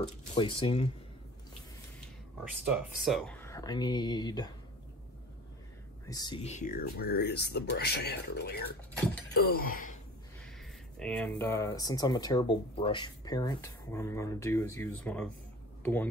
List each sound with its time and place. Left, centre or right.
0.3 s speech: left
2.7 s speech: centre
6.0 s speech: centre; by 9.9 s left
10.4 s speech: centre